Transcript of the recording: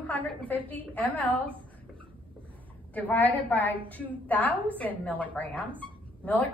250 mLs divided by 2,000 milligrams.